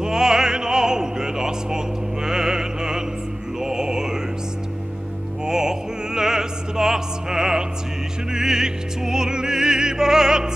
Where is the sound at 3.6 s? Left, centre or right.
Right.